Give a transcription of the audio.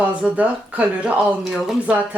Fazla da kalori almayalım. Zaten.